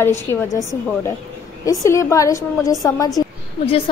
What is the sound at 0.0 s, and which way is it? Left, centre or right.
A woman's voice, centre.